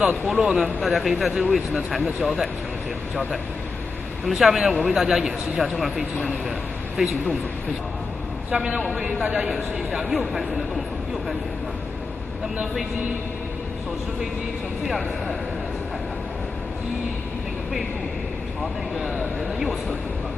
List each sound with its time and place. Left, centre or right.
0.4 s a man's voice: centre
4.2 s a man's voice: centre
8.5 s a man's voice: centre
9.5 s a man's voice: centre
18.9 s a man's voice: centre